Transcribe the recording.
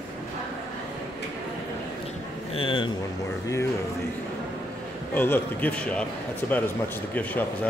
And one more view of the, oh look, the gift shop. That's about as much as the gift shop as I